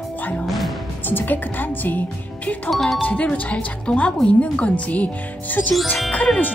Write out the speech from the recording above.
과연 진짜 깨끗한지, 필터가 제대로 잘 작동하고 있는 건지 수질 체크를 해주.